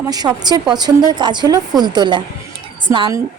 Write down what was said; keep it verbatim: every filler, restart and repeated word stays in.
আমার সবচেয়ে পছন্দের কাজ হলো ফুল তোলা। স্নান।